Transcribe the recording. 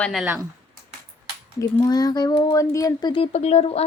Na lang. Give mo yan kay Wawa, hindi yan pwede paglaruan.